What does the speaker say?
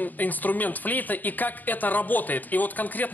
Инструмент флейта и как это работает. И вот конкретно.